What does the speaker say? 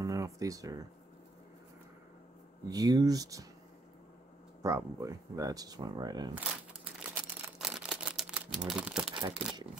Don't know if these are used. Probably. That just went right in. Where do you get the packaging?